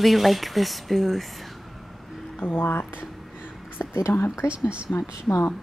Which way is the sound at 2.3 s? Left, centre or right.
Left.